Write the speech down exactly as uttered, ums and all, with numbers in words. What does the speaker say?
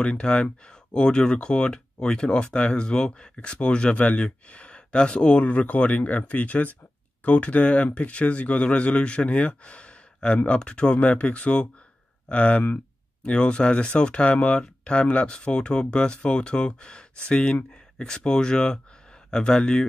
Time, audio record, or you can off that as well, exposure value. That's all recording and features. Go to the um, pictures, you got the resolution here, um, up to twelve megapixel. Um, it also has a self timer, time-lapse photo, burst photo, scene, exposure, a value.